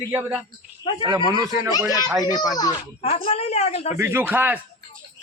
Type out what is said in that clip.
ગયા બધા, એટલે મનુષ્યને કોઈને થાય નહીં 5 દિવસ પૂરતું. હાથમાં લઈ લે આગળ. બીજું ખાસ.